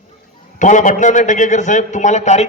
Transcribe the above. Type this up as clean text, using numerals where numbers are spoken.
तुम्हाला पटणार नाही टकेकर साहेब, तुम्हाला तारीख.